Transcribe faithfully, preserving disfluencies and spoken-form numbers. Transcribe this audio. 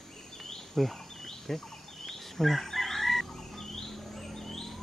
Oh ya. Oke. Bismillah.